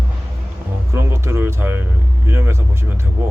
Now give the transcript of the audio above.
그런 것들을 잘 유념해서 보시면 되고.